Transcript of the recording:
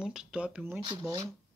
Muito top, muito bom.